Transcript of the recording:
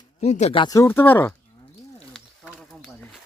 তুমি তো গাছে উঠতে পারো? সব রকম পারি।